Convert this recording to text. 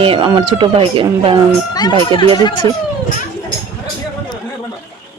আমার ছোট ভাইকে দিয়ে দিচ্ছি।